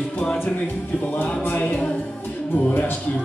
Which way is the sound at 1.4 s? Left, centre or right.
Left.